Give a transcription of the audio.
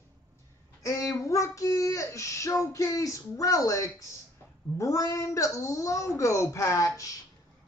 A rookie showcase relics brand logo patch.